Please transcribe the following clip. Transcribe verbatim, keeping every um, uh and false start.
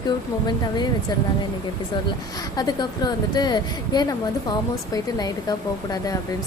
Cute மூமெண்ட்டாகவே வச்சுருந்தாங்க இன்றைக்கி எபிசோடில். அதுக்கப்புறம் வந்துட்டு ஏன் நம்ம வந்து ஃபார்ம் ஹவுஸ் போயிட்டு நைட்டுக்காக போகக்கூடாது அப்படின்னு.